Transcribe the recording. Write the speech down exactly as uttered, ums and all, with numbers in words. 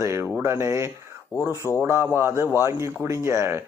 உடனே ஒரு சோடாவாது வாங்கி குடிங்க.